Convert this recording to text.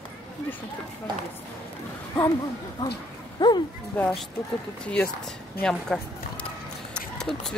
Видишь, он что-то там ест. Да, что-то тут ест нямка. Тут.